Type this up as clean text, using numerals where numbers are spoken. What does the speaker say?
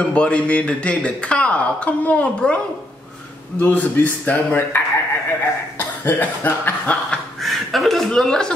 Body mean to take the car. Come on, bro. Those be stammering. I mean, let's just.